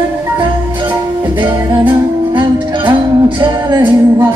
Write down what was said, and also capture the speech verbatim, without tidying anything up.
Cry, you better not pout, I'm telling you why.